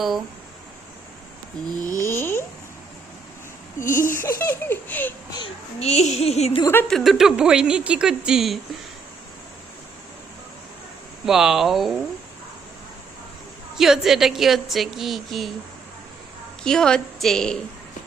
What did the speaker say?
দু হাতে দুটো বই নিয়ে কি করছিস? ওয়াও, কি হচ্ছে এটা? কি হচ্ছে? কি কি কি হচ্ছে?